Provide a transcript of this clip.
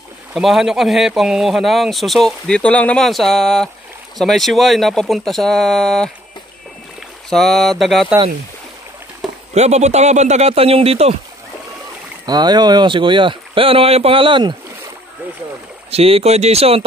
Samahan nyo kami pangunguha ng suso. Dito lang naman sa may siway na papunta sa dagatan. Kuya, papunta nga ba ang dagatan yung dito? Ayun, si Kuya. Kuya, ano nga yung pangalan? Jason. Si Kuya Jason.